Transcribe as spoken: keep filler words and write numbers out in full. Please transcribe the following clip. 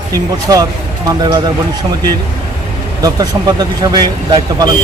তিন বছর মান্দাই বাজার বণিক সমিতির দপ্তর সম্পাদক হিসাবে দায়িত্ব পালন।